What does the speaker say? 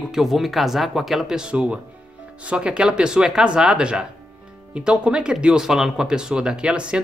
Que eu vou me casar com aquela pessoa. Só que aquela pessoa é casada já. Então, como é que é Deus falando com a pessoa daquela, sendo